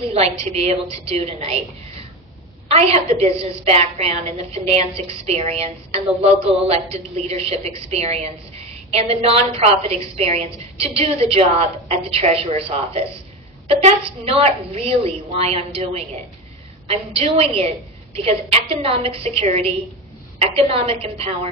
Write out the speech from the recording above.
Like to be able to do tonight. I have the business background and the finance experience and the local elected leadership experience and the nonprofit experience to do the job at the treasurer's office. But that's not really why I'm doing it. I'm doing it because economic security, economic empowerment,